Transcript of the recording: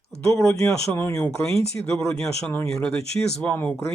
Доброго дня, шановні українці, доброго дня, шановні глядачі. З вами Україна.